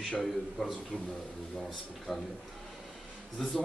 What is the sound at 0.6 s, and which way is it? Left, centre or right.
Speech, centre.